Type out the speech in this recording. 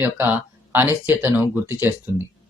యొక్క అనిశ్చితను గుర్తు చేస్తుంది.